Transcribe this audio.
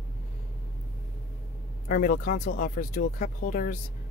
Our middle console offers dual cup holders.